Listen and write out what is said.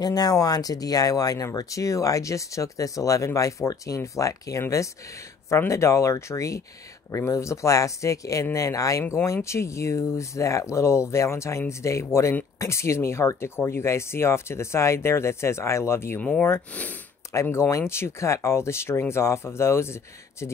And now on to DIY number 2. I just took this 11 by 14 flat canvas from the Dollar Tree, remove the plastic, and then I'm going to use that little Valentine's Day wooden, excuse me, heart decor you guys see off to the side there that says I love you more. I'm going to cut all the strings off of those to